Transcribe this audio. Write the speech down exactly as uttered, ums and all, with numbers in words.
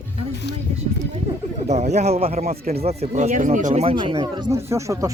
А ви знімаєте, що знімаєте? Да, я голова громадської організації «Права спільноти Ні, я розумію, що ви Лиманщини». знімаєте просто. Ну, все, що то,